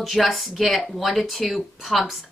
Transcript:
Just get 1 to 2 pumps.